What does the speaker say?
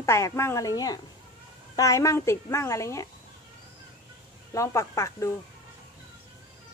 แตกมั่งอะไรเงี้ย ตายมั่งติดมั่งอะไรเงี้ย ลองปักดู